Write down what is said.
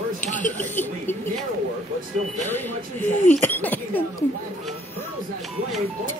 First time tonight, the lead narrower, but still very much intact. Breaking down the platform, hurdles that play.